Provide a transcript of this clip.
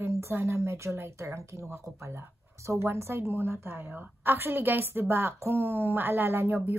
And sana medyo lighter ang kinuha ko pala. So, one side muna tayo. Actually, guys, 'di ba, kung maalala nyo,